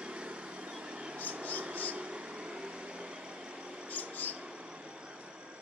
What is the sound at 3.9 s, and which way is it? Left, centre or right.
Mouse, left.